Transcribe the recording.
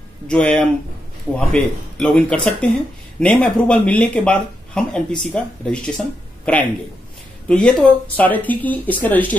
जो है हम वहां पे लॉगिन कर सकते हैं। नेम अप्रूवल मिलने के बाद हम एनपीसी का रजिस्ट्रेशन कराएंगे। तो ये तो सारे थी कि इसके रजिस्ट्रेशन।